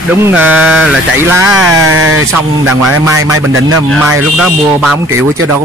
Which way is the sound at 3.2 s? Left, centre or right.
Right.